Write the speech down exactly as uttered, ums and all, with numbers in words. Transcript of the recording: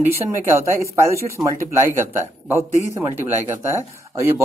Condition में क्या होता है, स्पाइरोचीट्स मल्टीप्लाई करता है, बहुत तेजी से मल्टीप्लाई करता है और ये।